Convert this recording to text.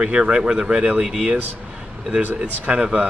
Here, right where the red LED is, it's kind of